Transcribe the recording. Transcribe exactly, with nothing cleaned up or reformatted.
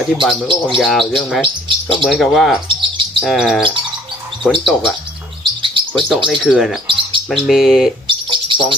อธิบายมันก็คงยาวเรื่องไหมก็เหมือนกับว่า เอ่อ ฝนตกอ่ะ ฝนตกในเขื่อนอ่ะ มันมี ฟอง